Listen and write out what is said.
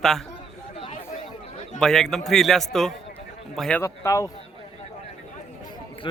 आता भैया एकदम फ्रीली असतो, भैयाचा ताव.